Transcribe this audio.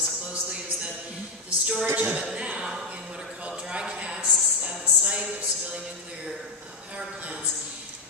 Closely is that the storage of it now in what are called dry casks at the site of civilian nuclear power plants.